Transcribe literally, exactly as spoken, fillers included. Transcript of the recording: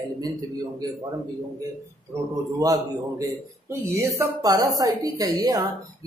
Helminth भी होंगे, worm भी होंगे, प्रोटोजोआ भी होंगे। तो ये सब पैरासाइटिक है। ये।